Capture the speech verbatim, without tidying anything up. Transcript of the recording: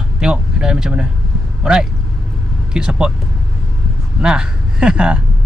Tengok keadaan macam mana. Alright, keep support. Nah.